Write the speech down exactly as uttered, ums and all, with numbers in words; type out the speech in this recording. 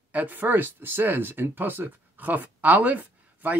At first says in Pasuk Chaf Aleph,